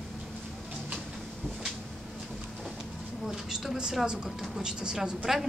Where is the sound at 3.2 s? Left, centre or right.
Centre.